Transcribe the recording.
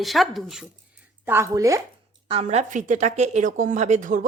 7.5 2 সুত। তাহলে আমরা ফিতেটাকে এরকমভাবে ধরবো।